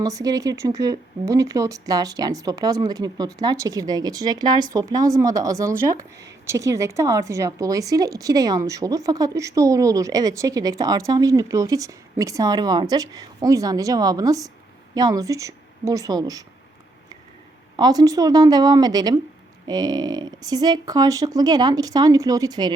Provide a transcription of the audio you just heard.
Gerekir çünkü bu nükleotitler, yani sitoplazmadaki nükleotitler çekirdeğe geçecekler. Sitoplazmada azalacak, çekirdekte artacak. Dolayısıyla 2 de yanlış olur. Fakat 3 doğru olur. Evet, çekirdekte artan bir nükleotit miktarı vardır. O yüzden de cevabınız yalnız 3 Bursa olur. 6. sorudan devam edelim. Size karşılıklı gelen iki tane nükleotit veriliyor.